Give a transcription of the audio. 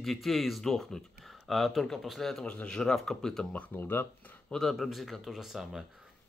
Детей и сдохнуть. А только после этого, значит, жираф копытом махнул, да? Вот это приблизительно то же самое.